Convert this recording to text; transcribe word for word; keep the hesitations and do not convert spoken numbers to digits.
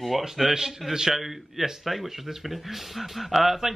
Watched the, sh the show yesterday, which was this video. Uh, thank